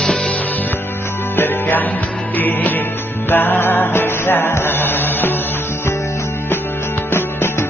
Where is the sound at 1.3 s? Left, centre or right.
Left.